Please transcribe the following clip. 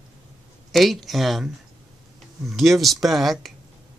8n gives back